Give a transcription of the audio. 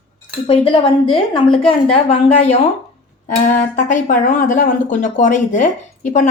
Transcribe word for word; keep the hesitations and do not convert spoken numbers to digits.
இப்போ இதில் வந்து நம்மளுக்கு அந்த வெங்காயம், தக்காளி பழம் அதெல்லாம் வந்து கொஞ்சம் குறையுது. இப்போ.